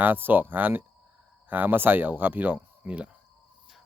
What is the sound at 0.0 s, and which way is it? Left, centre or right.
A man's voice, right.